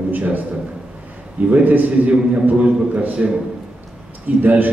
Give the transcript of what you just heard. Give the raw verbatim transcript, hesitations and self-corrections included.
Участок. И в этой связи у меня просьба ко всем и дальше.